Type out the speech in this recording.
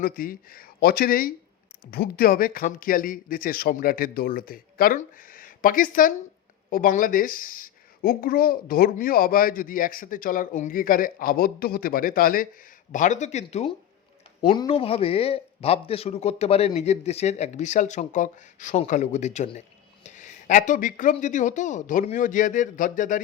উন্নতি অচিরেই ভুগতে হবে খামখেয়ালি দেশের সম্রাটের দৌলতে। কারণ পাকিস্তান ও বাংলাদেশ উগ্র ধর্মীয় আবহে যদি একসাথে চলার অঙ্গীকারে আবদ্ধ হতে পারে, তাহলে ভারতও কিন্তু অন্যভাবে ভাবতে শুরু করতে পারে নিজের দেশের এক বিশাল সংখ্যক সংখ্যালঘুদের জন্যে। এত বিক্রম যদি হতো ধর্মীয় জিহাদের ধ্বজাধারী।